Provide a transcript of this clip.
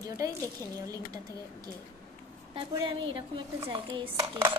ভিডিওটাই দেখে নিও লিঙ্কটা থেকে গিয়ে। তারপরে আমি এরকম একটা জায়গায় স্কেচ।